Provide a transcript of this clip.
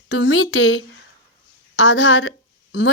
तुम्ही ते आधार.